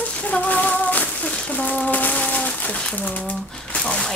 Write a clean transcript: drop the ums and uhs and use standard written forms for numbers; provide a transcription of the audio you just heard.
Squishable, squishable, squishable. Oh my